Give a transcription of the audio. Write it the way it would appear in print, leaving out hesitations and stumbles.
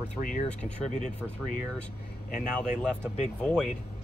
For 3 years, contributed for 3 years, and now they left a big void.